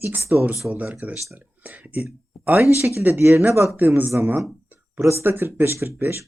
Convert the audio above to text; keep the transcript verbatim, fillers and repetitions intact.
X doğrusu oldu arkadaşlar. E, aynı şekilde diğerine baktığımız zaman burası da kırk beş kırk beş.